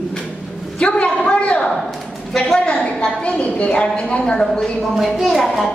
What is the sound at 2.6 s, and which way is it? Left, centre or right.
A woman's voice, left.